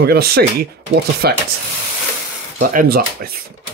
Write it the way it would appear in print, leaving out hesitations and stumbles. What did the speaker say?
We're going to see what effect that ends up with.